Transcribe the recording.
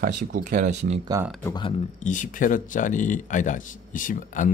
49캐럿이니까 요거 한 20캐럿짜리, 아니다, 20 안.